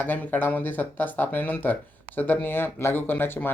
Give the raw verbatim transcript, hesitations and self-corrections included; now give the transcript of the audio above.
आगामी काळामध्ये सत्ता स्थापनेनंतर सदर नियम लागू करण्याचे.